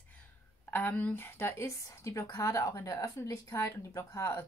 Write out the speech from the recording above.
Da ist die Blockade auch in der Öffentlichkeit und die Blockade.